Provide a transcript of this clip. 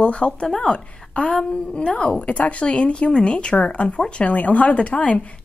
Will help them out. No, it's actually in human nature, unfortunately, a lot of the time.